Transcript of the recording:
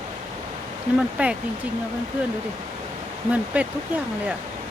นี่มันแปลกจริงๆอะเพื่อนๆดูดิ เหมือนเป็ดทุกอย่างเลยอะ